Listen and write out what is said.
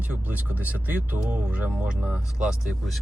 Близько 10, то вже можна скласти якусь.